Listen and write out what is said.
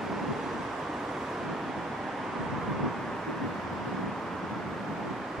(no speech)